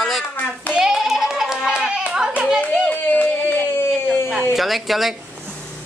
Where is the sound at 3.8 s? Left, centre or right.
Left.